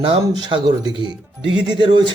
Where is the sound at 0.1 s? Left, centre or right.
Right.